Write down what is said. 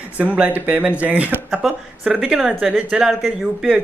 സിമ്പിളായിട്ട് പേയ്മെൻറ്റ് ചെയ്യാൻ കഴിയും. അപ്പോൾ ശ്രദ്ധിക്കണമെന്ന് വെച്ചാൽ ചില ആൾക്കാർ UPI.